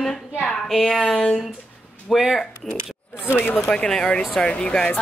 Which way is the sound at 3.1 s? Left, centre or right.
Left.